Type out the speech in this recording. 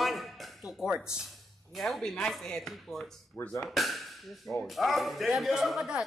Two courts. Yeah, it would be nice to have two courts. Where's that? Oh, Yeah, because look at that.